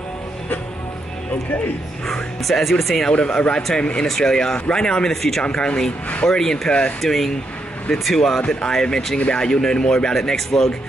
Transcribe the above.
Okay. So as you would have seen, I would have arrived home in Australia. Right now I'm in the future. I'm currently already in Perth doing the tour that I am mentioning about. You'll know more about it next vlog.